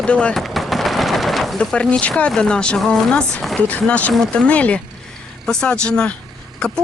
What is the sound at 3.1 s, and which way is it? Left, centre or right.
Speech, left.